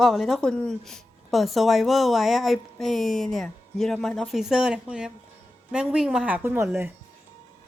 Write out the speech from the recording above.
บอกเลยถ้าคุณเปิด Survivor ไว้อะไอเนี่ยเยอรมัน officer อะไรพวกเนี้ย แม่งวิ่งมาหาคุณหมดเลย